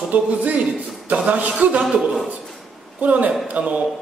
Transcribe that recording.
所得税率だだ低だってことなんですよ。これはね、